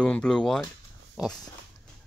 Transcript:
Blue and blue white off.